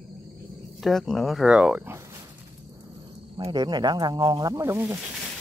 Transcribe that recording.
Rớt nữa rồi. Mấy điểm này đáng ra ngon lắm mới đúng chứ.